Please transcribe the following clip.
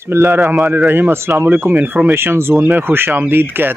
बिस्मिल्लाहिर्रहमानिर्रहीम। अस्सलाम वालेकुम। इंफॉर्मेशन जोन में खुश आमदीद कहते।